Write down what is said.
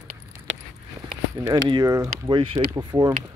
In any way, shape or form.